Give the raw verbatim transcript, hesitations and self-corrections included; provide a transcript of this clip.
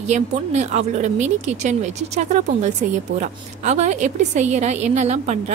என் பொண்ணு அவளோட mini kitchen வச்சு சக்கரை பொங்கல் செய்ய போறா. அவ எப்படி செய்யறா, என்னெல்லாம் பண்றா.